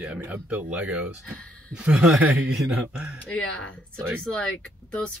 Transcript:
Yeah, I mean, I built Legos. Like, you know. Yeah. So Like, just like those